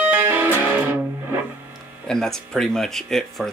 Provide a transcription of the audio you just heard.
And that's pretty much it for